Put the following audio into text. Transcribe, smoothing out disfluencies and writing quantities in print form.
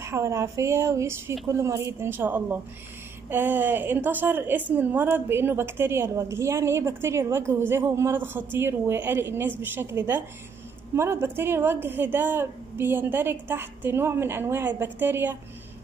والعافية ويشفي كل مريض إن شاء الله. انتشر اسم المرض بأنه بكتيريا الوجه. يعني إيه بكتيريا الوجه وازاي هو مرض خطير وقلق الناس بالشكل ده؟ مرض بكتيريا الوجه ده بيندرج تحت نوع من أنواع البكتيريا.